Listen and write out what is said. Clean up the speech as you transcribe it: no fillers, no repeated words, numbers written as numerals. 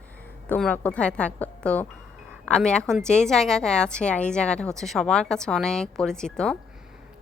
তোমরা কোথায় থাকো। তো আমি এখন যেই জায়গাটায় আছি এই জায়গাটা হচ্ছে সবার কাছে অনেক পরিচিত।